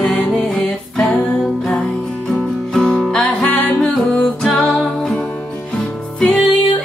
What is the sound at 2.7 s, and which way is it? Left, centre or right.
Music, centre.